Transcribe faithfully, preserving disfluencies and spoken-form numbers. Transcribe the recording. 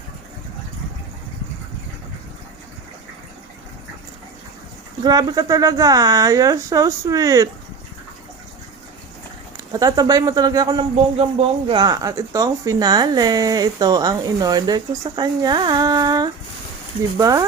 Grabe ka talaga. You're so sweet. Patatabay mo talaga ako ng bonggang-bongga. At ito ang finale. Ito ang in-order ko sa kanya. Diba?